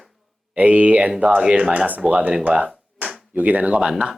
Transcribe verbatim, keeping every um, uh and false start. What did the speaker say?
A n 더하기 일 마이너스 뭐가 되는 거야? 육이 되는 거 맞나?